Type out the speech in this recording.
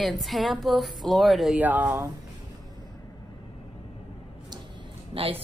In Tampa, Florida, y'all. Nice.